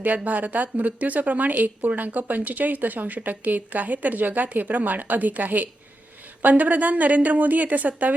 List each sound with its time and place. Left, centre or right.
0.3 s speech: right